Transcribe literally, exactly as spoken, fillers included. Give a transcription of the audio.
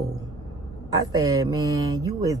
I said, man, you is